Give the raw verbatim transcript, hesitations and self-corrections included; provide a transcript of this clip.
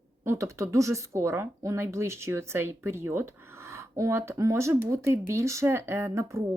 Ну, тобто дуже скоро, у найближчий цей період, от, може бути більше напруги.